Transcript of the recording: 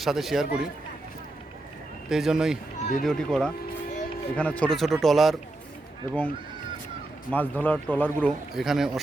সাথে শেয়ার করি, তো এই জন্যই ভিডিওটি করা। এখানে ছোট ছোট ট্রলার এবং মাছ ধরার ট্রলারগুলো এখানে।